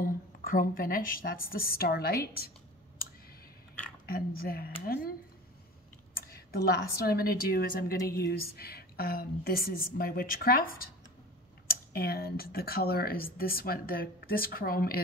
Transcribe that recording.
Chrome finish. That's the Starlight. And then the last one I'm going to do is I'm going to use, this is my Witchcraft, and the color is this one. This chrome